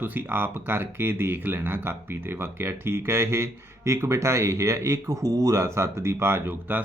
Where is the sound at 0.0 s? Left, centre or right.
Right.